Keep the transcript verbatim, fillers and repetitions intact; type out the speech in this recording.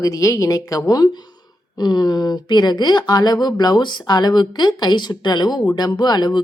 பகுதியை இணைக்கவும். பிறகு அளவு ப்ளவுஸ் அளவுக்கு கை சுற்றளவு, உடம்பு அளவு.